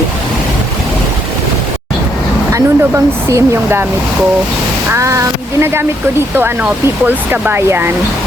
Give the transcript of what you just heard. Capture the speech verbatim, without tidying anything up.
Ano daw bang SIM yung gamit ko? Um, ginagamit ko dito, ano, People's Kabayan.